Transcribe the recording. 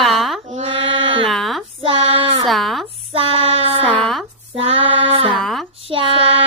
င င သ သ သ သ ဇာ ဇာ ရှ